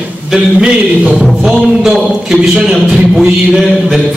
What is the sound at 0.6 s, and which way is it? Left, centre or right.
Speech, right.